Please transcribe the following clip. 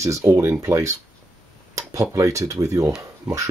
All in place, populated with your mushroom.